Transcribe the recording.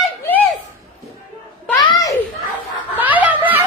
Please, ভাই, ভাই, আমরা।